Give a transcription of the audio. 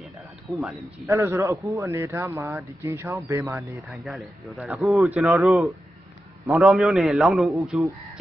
တာ တစ်ခုမှလည်း မရှိ။ အဲ့လိုဆိုတော့ အခုအနေထားမှာ ဒီကျင်ချောင်း ဘယ်မှာနေထိုင်ကြလဲ ရွာသားတွေ။ အခု ကျွန်တော်တို့ မောင်တောမြို့နယ် လောင်းဒုံအုပ်စု။